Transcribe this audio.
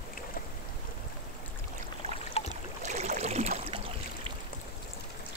(no speech)